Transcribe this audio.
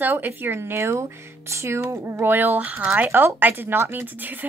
So if you're new to Royale High, oh, I did not mean to do